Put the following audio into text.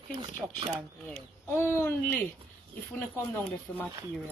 Construction. Yeah. Only if unu come down deh fi material.